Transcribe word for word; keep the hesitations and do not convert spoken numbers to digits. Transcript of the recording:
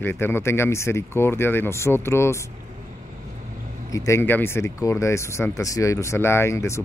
El Eterno tenga misericordia de nosotros y tenga misericordia de su santa ciudad de Jerusalén, de su